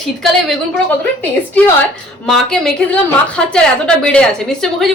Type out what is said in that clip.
শীতকালে বেগুন পোড়া কতটা টেস্টি হয়, মাকে মেখে দিলাম, মা খাচ্ছে আর এতটা বেড়ে আছে। মিস্টার মুখার্জি।